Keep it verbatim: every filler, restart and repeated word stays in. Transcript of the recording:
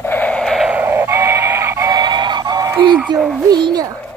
Is your wiener.